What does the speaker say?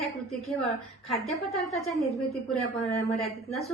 कृती केवळ खाद्यपदार्थाच्या निर्मितीपुरत्या मर्यादित नसून.